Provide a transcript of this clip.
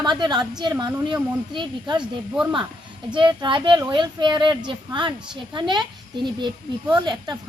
আমাদের রাজ্যের মাননীয় মন্ত্রী বিকাশ দেববর্মা যে ট্রাইবেল ওয়েলফেয়ারের যে ফান্ড, সেখানে তিনি বিপুল একটা।